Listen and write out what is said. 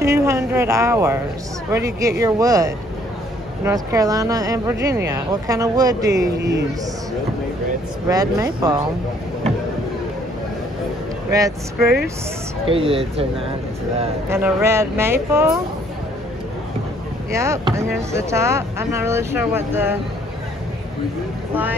200 hours. Where do you get your wood? North Carolina and Virginia. What kind of wood do you use? Red maple. Red spruce. Crazy they turn that into that. And a red maple. Yep, and here's the top. I'm not really sure what the line.